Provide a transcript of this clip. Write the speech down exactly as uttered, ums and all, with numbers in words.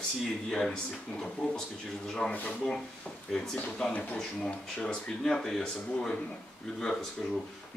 Всієї діяльності в пунктах пропуску через державний кордон. Ці питання хочемо ще раз підняти і особливо, ну, відверто скажу,